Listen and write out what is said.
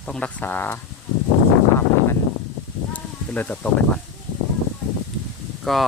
ต้องรักษา สภาพให้มัน เจริญเติบโตไปก่อน ก็